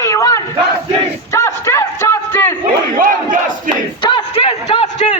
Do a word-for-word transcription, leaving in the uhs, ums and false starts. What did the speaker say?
Want Justice! Justice, justice! We want justice! Justice, justice!